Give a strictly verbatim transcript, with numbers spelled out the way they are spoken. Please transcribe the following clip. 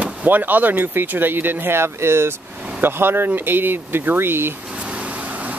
One other new feature that you didn't have is the hundred eighty degree